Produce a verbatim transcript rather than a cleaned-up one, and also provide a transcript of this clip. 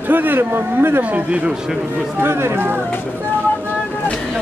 To derim, mi de. Şey değil o, şey. To derim.